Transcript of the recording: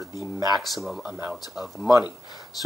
The maximum amount of money. So